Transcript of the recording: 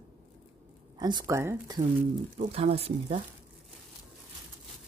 한 숟갈 듬뿍 담았습니다.